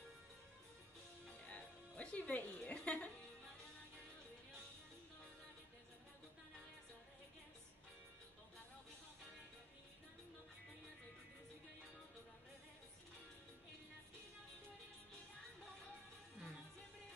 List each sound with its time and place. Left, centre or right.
1.4 s music: left